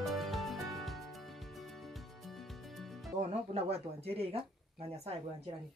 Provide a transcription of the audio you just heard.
Bono buna gwatwancheire iga, na Nyasaye bwancheranire.